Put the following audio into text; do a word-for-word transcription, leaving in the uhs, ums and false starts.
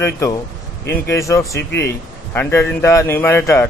হইতো in case of CP hundred in the numerator.